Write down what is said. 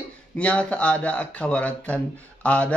Nyaata aadaa akka barattan aadaa.